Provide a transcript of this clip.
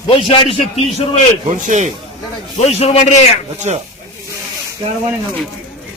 200, 250, 300 रुपये. 200. 200 रुपये रे. अच्छा.